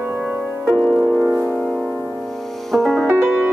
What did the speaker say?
(no speech)